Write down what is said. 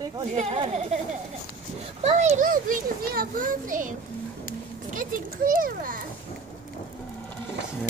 On your hand. Mommy, look, we can see our bathroom. It's getting clearer.